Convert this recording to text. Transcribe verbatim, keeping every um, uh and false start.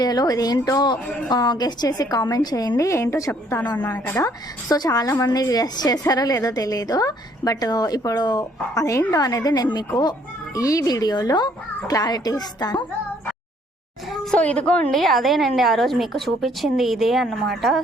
వీడియోలో ఇదేంటో గెస్ చేసి కామెంట్ చేయండి, ఏంటో చెప్తాను అన్నాను కదా. సో చాలామంది గెస్ చేశారో లేదో తెలియదు, బట్ ఇప్పుడు అదేంటో అనేది నేను మీకు ఈ వీడియోలో క్లారిటీ ఇస్తాను. సో ఇదిగోండి, అదేనండి ఆ రోజు మీకు చూపించింది ఇదే అన్నమాట.